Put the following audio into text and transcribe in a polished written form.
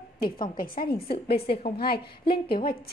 để Phòng Cảnh sát Hình sự PC02 lên kế hoạch.